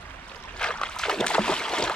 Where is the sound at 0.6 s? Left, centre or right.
Left.